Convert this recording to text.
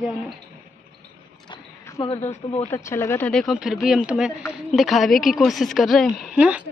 जाना। मगर दोस्तों बहुत अच्छा लगा था। देखो फिर भी हम तुम्हें दिखावे की कोशिश कर रहे हैं ना।